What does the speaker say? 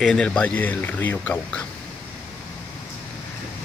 En el valle del río Cauca.